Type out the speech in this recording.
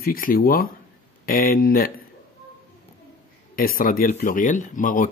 Suffixe اللي هو enne، s راه ديال pluriel. Marocaines.